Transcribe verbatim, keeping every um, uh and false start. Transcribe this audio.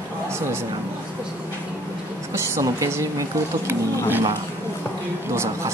そうですね。少しそのページめくるときに今動作が。